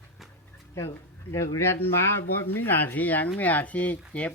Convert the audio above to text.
เลิกเรียนมาบ่มีหน้าที่หยังมีหน้าที่เก็บ